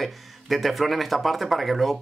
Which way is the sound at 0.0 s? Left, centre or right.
Centre.